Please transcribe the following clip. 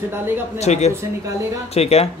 डालेगा, अपने हाथों से निकालेगा। ठीक है।